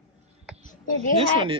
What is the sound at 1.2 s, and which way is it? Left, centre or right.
Speech, centre.